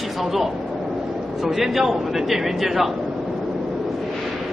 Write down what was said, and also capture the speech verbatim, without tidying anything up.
操作。首先将我们的电源接上。